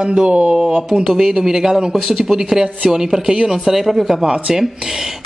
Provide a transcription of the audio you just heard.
Quando appunto vedo mi regalano questo tipo di creazioni, perché io non sarei proprio capace.